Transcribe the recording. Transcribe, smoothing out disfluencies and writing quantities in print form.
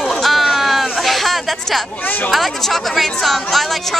That's tough. I like the Chocolate Rain song. I like